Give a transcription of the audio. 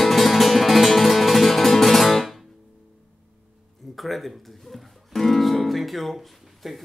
Incredible, this guitar. So thank you. Thank you.